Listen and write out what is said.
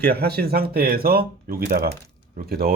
이렇게 하신 상태에서 여기다가 이렇게 넣어.